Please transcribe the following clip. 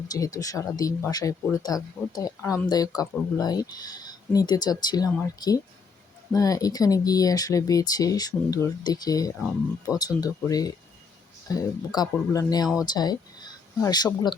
যেহেতু সারাদিন বাসায় পরে থাকবো, তাই আরামদায়ক কাপড়গুলাই নিতে চাচ্ছিলাম আর কি। এখানে গিয়ে আসলে বেছে সুন্দর দেখে পছন্দ করে কাপড়গুলো নেওয়া যায়। আর সবগুলো।